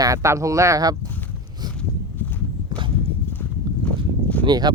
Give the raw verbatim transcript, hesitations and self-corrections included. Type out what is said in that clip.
ตามทงหน้าครับ นี่ครับ